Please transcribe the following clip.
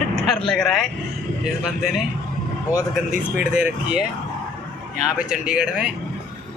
डर लग रहा है। इस बंदे ने बहुत गंदी स्पीड दे रखी है यहाँ पे चंडीगढ़ में।